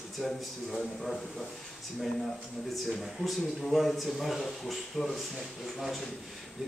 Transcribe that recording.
Спеціальністю загальна практика, сімейна медицина. Курси відбуваються в межах кошторисних призначень.